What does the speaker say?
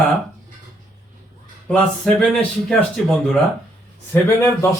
Class 7-এ শিখে আসছি বন্ধুরা, 7-এর 10।